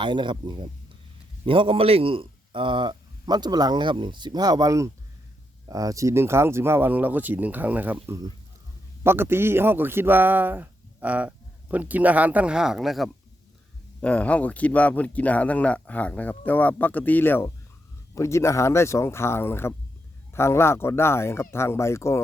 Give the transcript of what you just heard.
ายนะครับนี่ครับ นี่เขาก็มาเร่ง มันสำปะหลังนะครับนี่15 วัน ฉีดหนึ่งครั้ง15 วันเราก็ฉีดหนึ่งครั้งนะครับ ปกติเขาก็คิดว่า เพิ่นกินอาหารทั้งหากนะครับ เขาก็คิดว่าเพิ่นกินอาหารทั้งหากนะครับ แต่ว่าปกติแล้ว เพิ่นกินอาหารได้สองทางนะครับ ทางรากก็ได้นะครับ ทางใบก็